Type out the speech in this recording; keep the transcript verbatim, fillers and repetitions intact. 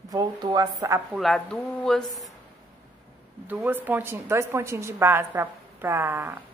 Voltou a, a pular duas, duas pontinhas, dois pontinhos de base pra, pra